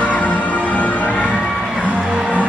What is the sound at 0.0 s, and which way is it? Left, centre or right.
Music, left.